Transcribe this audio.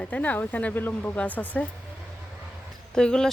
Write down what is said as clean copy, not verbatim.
তাই না? ওইখানে বিলম্ব গাছ আছে। তো এগুলো।